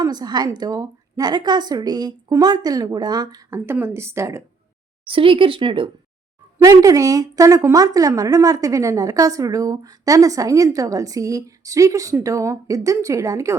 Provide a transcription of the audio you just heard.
సహాయంతో నరకాసురుడి కుమార్తెలను కూడా అంతమొందిస్తాడు శ్రీకృష్ణుడు. వెంటనే తన కుమార్తెల మరణవార్త విన్న నరకాసురుడు తన సైన్యంతో కలిసి శ్రీకృష్ణునితో యుద్ధం చేయడానికి.